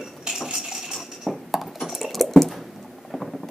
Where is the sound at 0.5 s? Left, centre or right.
Centre.